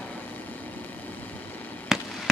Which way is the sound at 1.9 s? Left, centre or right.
Centre.